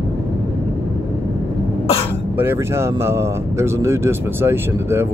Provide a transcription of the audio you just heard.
But every time there's a new dispensation, the devil